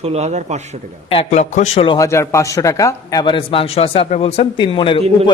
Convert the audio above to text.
16,500 টাকা। 1,16,500 টাকা। এভারেজ মাংস আছে আপনি বলছেন 3 মনের উপরে।